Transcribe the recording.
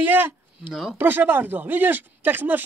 Je? No. Proszę bardzo, widzisz, jak smacznie.